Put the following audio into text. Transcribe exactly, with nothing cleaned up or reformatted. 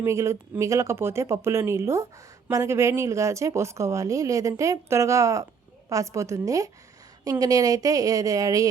మిగిల మిగలకపోతే పప్పులో నీళ్ళు మనకి వేడి నీళ్ళు కాచే పోసుకోవాలి, లేదంటే త్వరగా పాసిపోతుంది. ఇంక నేనైతే రెడీ.